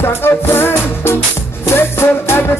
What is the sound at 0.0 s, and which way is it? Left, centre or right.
Music, left.